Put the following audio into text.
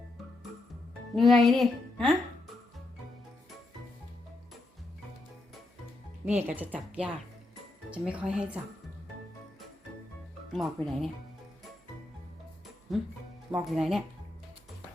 เหนื่อยดิฮะ เมฆก็จะจับยาก จะไม่ค่อยให้จับ หมอกอยู่ไหนเนี่ย หึหมอกอยู่ไหนเนี่ย